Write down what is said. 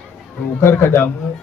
To kar ka damu.